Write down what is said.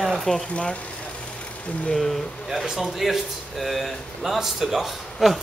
Van gemaakt. Ja, er stond eerst laatste dag. Oh.